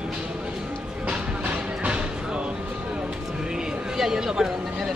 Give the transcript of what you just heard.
Estoy ya yendo para donde me.